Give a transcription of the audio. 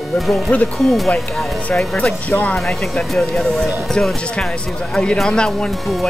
Liberal. We're the cool white guys, right? Versus like John, I think that'd go the other way. So it just kind of seems like, you know, I'm that one cool white.